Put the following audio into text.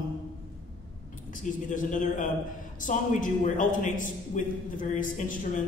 Excuse me, there's another song we do where it alternates with the various instruments.